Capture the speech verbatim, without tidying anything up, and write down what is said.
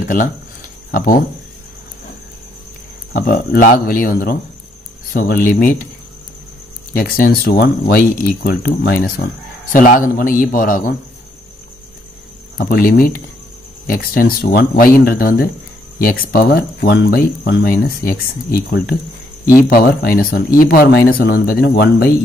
எடுத்துடலாம். அப்போது அப்போ லாக் வெளியே வந்துடும். So limit x tends to one y equal to minus one. So log வந்து போனால் இ பவர் ஆகும். அப்போ limit x tends to one, ஒய்ன்றது வந்து x power one by one minus x equal to e power minus one. E power minus one வந்து பார்த்தீங்கன்னா one by.